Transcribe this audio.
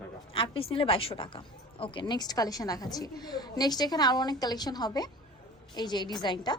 8 piece নিলে 2200 টাকা। ওকে, next collection দেখাচ্ছি। নেক্সট এখানে আরও অনেক কালেকশন হবে। এই যে এই ডিজাইনটা।